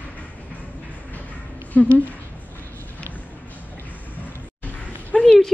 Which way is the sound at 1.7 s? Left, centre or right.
Left.